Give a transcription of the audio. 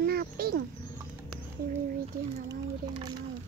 Warna pink. Wih, wih, wih, dia nggak mau, dia nggak mau.